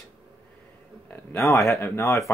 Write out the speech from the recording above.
And now I